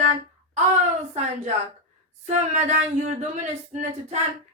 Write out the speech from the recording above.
Al sancak, sönmeden yurdumun üstüne tüten.